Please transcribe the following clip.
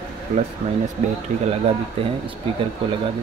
Plus minus battery का लगा देते हैं, स्पीकर को लगा देते।